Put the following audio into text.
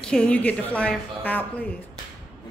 Can you get the flyer out, please?